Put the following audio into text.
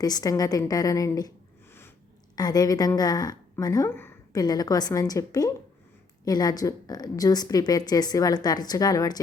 ఇష్టంగా తింటారోనండి. అదేవిధంగా మనం పిల్లల కోసం అని చెప్పి ఇలా జ్యూస్ ప్రిపేర్ చేసి వాళ్ళకి తరచుగా అలవాటు.